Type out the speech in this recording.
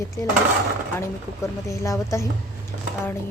घेतलेलं आहे आणि मी कुकरमध्ये लावत आहे. आणि.